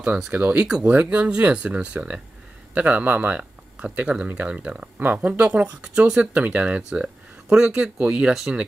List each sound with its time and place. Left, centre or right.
0.3 s speech: right